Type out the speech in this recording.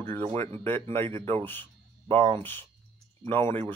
That went and detonated those bombs, knowing he was